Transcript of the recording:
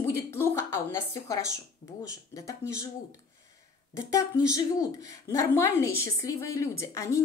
Будет плохо, а у нас все хорошо. Боже, да так не живут. Да так не живут нормальные счастливые люди. Они